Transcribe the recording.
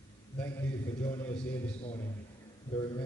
Thank you for joining us here this morning to remember.